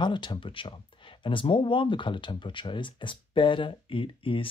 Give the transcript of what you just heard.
Color temperature. And as more warm the color temperature is, as better it is.